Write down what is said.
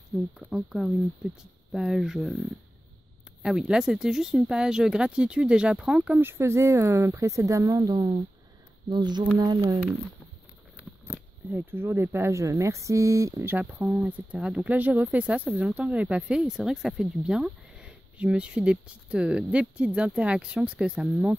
Donc encore une petite page. Ah oui, là c'était juste une page gratitude et j'apprends comme je faisais précédemment dans ce journal. J'avais toujours des pages merci, j'apprends, etc. Donc là j'ai refait ça, ça faisait longtemps que je n'avais pas fait et c'est vrai que ça fait du bien. Puis je me suis fait des petites interactions parce que ça me manque.